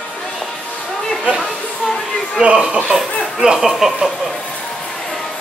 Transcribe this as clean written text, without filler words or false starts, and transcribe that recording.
Loh, loh.